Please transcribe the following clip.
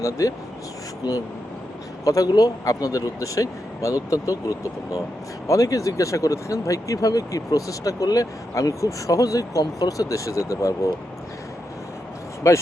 না দিয়ে কথাগুলো আপনাদের উদ্দেশ্যেই মানে অত্যন্ত গুরুত্বপূর্ণ। অনেকে জিজ্ঞাসা করে থাকেন, ভাই কীভাবে কি প্রসেসটা করলে আমি খুব সহজেই কম খরচে দেশে যেতে পারবো? ভাই।